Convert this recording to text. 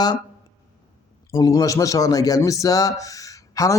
olgunlaşma çağına gelmişse herhangi